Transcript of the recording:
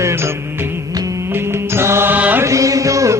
നാടിനു.